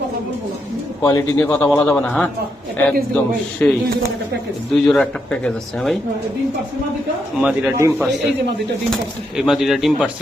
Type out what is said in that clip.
Quality নিয়ে কথা বলা যাবে না। হ্যাঁ, একদম সেই দুই জোড়া একটা প্যাকেজ আছে। হ্যাঁ ভাই, মাদিরা ডিম পারছে, এই মাদিরা ডিম পারছে।